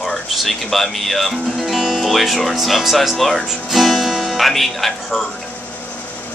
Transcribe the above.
Large, so you can buy me boy shorts. And I'm size large. I mean, I've heard.